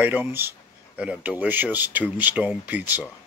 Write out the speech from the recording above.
Items and a delicious tombstone pizza.